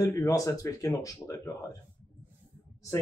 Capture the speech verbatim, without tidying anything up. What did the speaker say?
Uansett hvilken årsmodell du har.